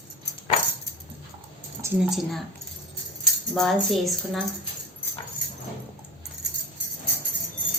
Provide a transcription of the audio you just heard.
చిన్న చిన్న బాల్స్ వేసుకున్నాక.